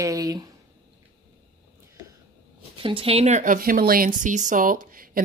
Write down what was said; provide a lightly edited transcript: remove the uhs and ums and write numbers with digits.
A container of Himalayan sea salt, and